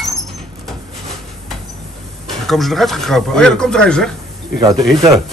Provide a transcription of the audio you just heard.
Dan komen ze eruit gekropen. Oh ja, daar komt er een, zeg. Ik ga te eten.